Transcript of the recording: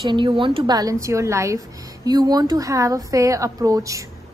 You want to balance your life. You want to have a fair approach.